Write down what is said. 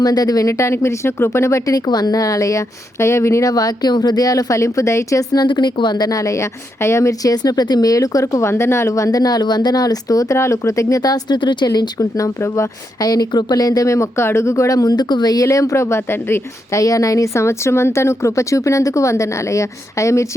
మంది అది వినటానికి మీరు ఇచ్చిన కృపను బట్టి నీకు వందనాలయ్యా. అయ్యా, వినిన వాక్యం హృదయాలు ఫలింపు దయచేస్తున్నందుకు నీకు వందనాలయ్యా. అయ్యా, మీరు చేసిన ప్రతి మేలు కొరకు వందనాలు, వందనాలు, వందనాలు, స్తోత్రాలు, కృతజ్ఞతాస్తుతులు చెల్లించుకుంటున్నాం ప్రభా. అయ్యా, నీ కృప లేనిదే మేము ఒక్క అడుగు కూడా ముందుకు వెయ్యలేం ప్రభా తండ్రి. అయ్యా నాయన, ఈ సంవత్సరం అంతా నువ్వు కృప చూపినందుకు వందనాలయ్యా. అయ్యా, మీరు.